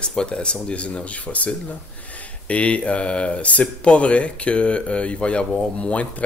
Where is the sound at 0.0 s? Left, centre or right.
Centre.